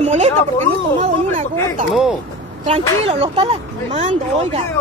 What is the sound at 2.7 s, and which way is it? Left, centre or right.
Speech, right.